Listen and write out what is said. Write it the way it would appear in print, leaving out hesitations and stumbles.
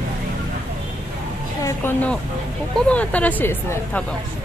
で、ここも新しいですね、多分。